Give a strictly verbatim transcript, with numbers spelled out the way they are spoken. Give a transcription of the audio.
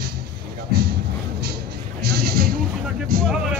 In ultima che può.